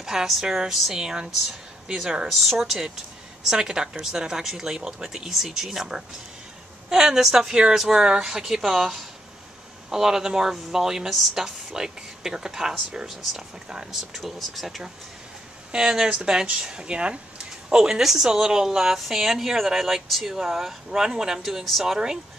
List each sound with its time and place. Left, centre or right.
0.0 s a woman's voice: centre
2.2 s a woman's voice: centre
14.2 s a woman's voice: centre
15.7 s a woman's voice: centre